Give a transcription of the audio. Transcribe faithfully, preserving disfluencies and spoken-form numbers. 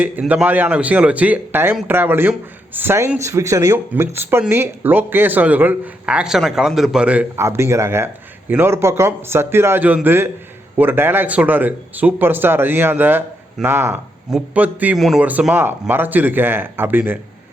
இந்த மாதிரியான விஷயங்களை வச்சு டைம் ட்ராவலையும் சயின்ஸ் ஃபிக்ஷனையும் மிக்ஸ் பண்ணி லோகேஷ் அவர்கள் ஆக்ஷனை கலந்துருப்பார் அப்படிங்கிறாங்க. இன்னொரு பக்கம் சத்யராஜ் வந்து ஒரு டயலாக் சொல்கிறாரு, சூப்பர் ஸ்டார் ரஜினிகாந்தை நான் முப்பத்தி மூணு வருஷமாக மறைச்சிருக்கேன் அப்படின்னு.